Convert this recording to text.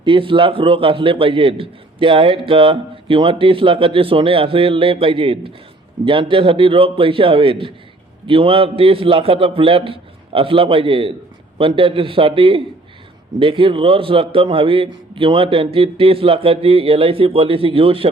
30 लाख रोख असले पाहिजेत, ते आहेत का? किंवा 30 लाखाचे सोने असले पाहिजेत, ज्यांच्यासाठी रोख पैसे हवेत, किंवा 30 लाखाचा फ्लॅट असला पाहिजे, पण त्याच्यासाठी देखील रोख रक्कम हवी, किंवा त्यांची 30 लाखाची LIC policy घेऊ.